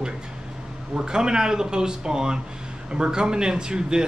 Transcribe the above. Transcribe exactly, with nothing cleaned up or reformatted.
Quick. We're coming out of the post spawn and we're coming into this.